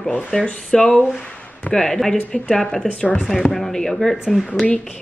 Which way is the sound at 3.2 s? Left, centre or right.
Centre.